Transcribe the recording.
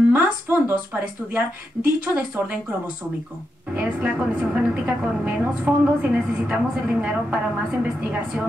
Más fondos para estudiar dicho desorden cromosómico. Es la condición genética con menos fondos y necesitamos el dinero para más investigación.